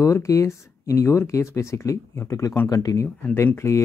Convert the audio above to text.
In your case basically you have to click on continue and then